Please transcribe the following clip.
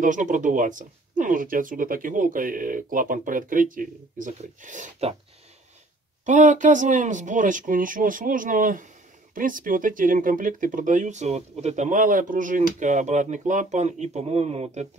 Должно продуваться. Ну, можете отсюда так иголкой клапан приоткрыть и закрыть. Так. Показываем сборочку. Ничего сложного. В принципе, вот эти ремкомплекты продаются. Вот эта малая пружинка, обратный клапан и, по-моему, вот это.